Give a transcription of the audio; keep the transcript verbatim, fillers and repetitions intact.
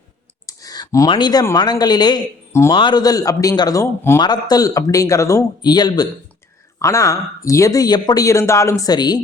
மனித மனங்களிலே மாறுதல் அப்படிங்கிறதும் மறத்தல் அப்படிங்கிறதும் இயல்பு. ஆனால் எது எப்படி இருந்தாலும் சரி.